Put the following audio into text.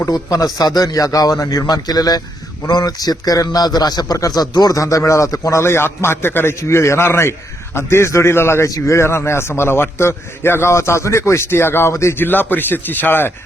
मोठं उत्पन्नाचं साधन या गावानं निर्माण केलेलं आहे. म्हणून शेतकऱ्यांना जर अशा प्रकारचा जोडधंदा मिळाला तर कोणालाही आत्महत्या करायची वेळ येणार नाही आणि देशधडीला लागायची वेळ येणार नाही असं मला वाटतं. या गावाचं अजून एक वैशिष्ट्य, या गावामध्ये जिल्हा परिषदची शाळा आहे.